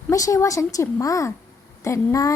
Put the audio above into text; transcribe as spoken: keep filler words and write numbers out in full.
ไม่ใช่ว่าฉันเจ็บมาก แต่นาย